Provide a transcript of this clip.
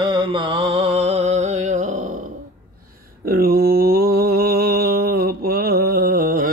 માયા રૂપ.